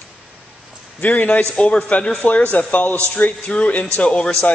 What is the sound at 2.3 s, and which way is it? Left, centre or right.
Speech, left.